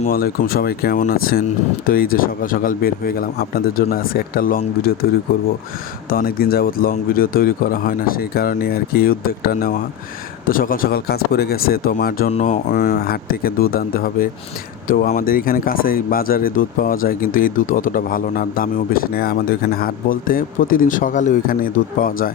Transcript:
আলাইকুম, সবাই কেমন আছেন? তো এই যে সকাল সকাল বের হয়ে গেলাম আপনাদের জন্য আজকে একটা লং ভিডিও তৈরি করব। তো অনেকদিন যাবত লং ভিডিও তৈরি করা হয় না, সেই কারণে আর কি এই উদ্যোগটা নেওয়া। তো সকাল সকাল কাজ পড়ে গেছে, তোমার জন্য হাট থেকে দুধ আনতে হবে। তো আমাদের এখানে কাছেই বাজারে দুধ পাওয়া যায়, কিন্তু এই দুধ অতটা ভালো না, দামেও বেশি নেয়। আমাদের এখানে হাট বলতে প্রতিদিন সকালে ওইখানে দুধ পাওয়া যায়।